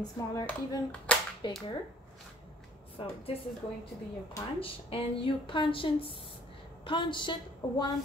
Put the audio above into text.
Smaller, even bigger. So this is going to be your punch, and you punch it one.